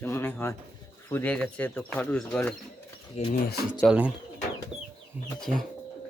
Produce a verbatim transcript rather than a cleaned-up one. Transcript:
মনে হয় ফুরিয়ে গেছে, তো খরচ ঘরে থেকে নিয়ে এসে চলেন। এই যে।